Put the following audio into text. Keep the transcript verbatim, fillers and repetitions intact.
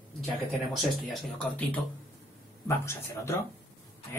Ya que tenemos esto y ha sido cortito, vamos a hacer otro, ¿eh?